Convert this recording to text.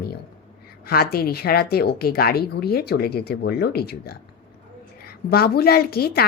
হাতের ইশারাতে ওকে গাড়ি ঘুরিয়ে চলে যেতে বলল রিজুদা। বাবুলালকে।